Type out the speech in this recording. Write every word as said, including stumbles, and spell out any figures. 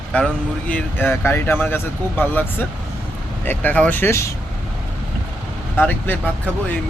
কারণ মুরগির কারিটা আমার কাছে খুব ভালো লাগছে। একটা খাওয়া শেষ, আরেক প্লেট ভাত খাবো। এই।